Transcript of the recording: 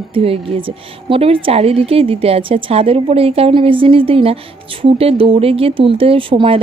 হয়ে গিয়েছে। মোটামুটি চারিদিকেই দিতে আছে। আর ছাদের উপরে এই কারণে বেশি জিনিস দিই না, ছুটে দৌড়ে গিয়ে তুলতে সময়।